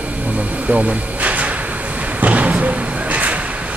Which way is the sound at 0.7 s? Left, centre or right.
Right.